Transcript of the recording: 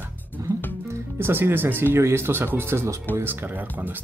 Es así de sencillo y estos ajustes los puedes cargar cuando